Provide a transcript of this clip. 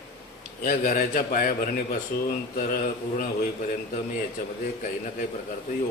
या घराच्या पायाभरणीपासून तर पूर्ण होईपर्यंत मी याच्यामध्ये काही ना काही प्रकारचं.